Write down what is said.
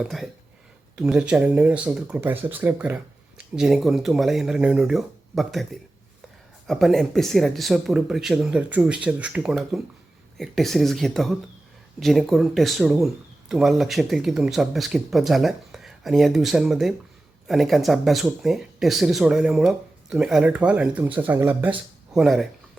आहे. तुम्ही जर चॅनल नवीन असाल तर कृपया सबस्क्राईब करा, जेणेकरून तुम्हाला येणारे नवीन व्हिडिओ बघता येतील. आपण MPSC राज्यसेवा पूर्व परीक्षा 2024च्या दृष्टिकोनातून एक टेस्ट सिरीज घेत आहोत, जेणेकरून टेस्ट सोडवून तुम्हाला लक्षात येईल की तुमचा अभ्यास कितपत झाला आहे. आणि या दिवसांमध्ये अनेकांचा अभ्यास होत नाही. टेस्ट सिरीज सोडवल्यामुळं तुम्ही अलर्ट व्हाल आणि तुमचा चांगला अभ्यास होणार आहे.